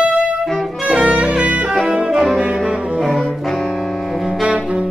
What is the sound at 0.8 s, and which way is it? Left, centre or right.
Music, centre.